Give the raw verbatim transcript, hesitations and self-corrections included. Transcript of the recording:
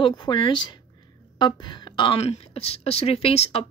Corners up, um, a sort of face up.